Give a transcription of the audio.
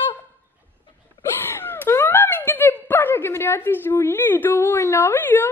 Mami, ¿qué te pasa que me dejaste solito vos en la vida,